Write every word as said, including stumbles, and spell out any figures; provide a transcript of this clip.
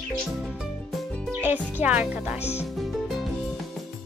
Eski arkadaş.